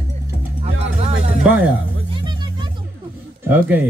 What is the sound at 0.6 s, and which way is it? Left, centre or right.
Music, right.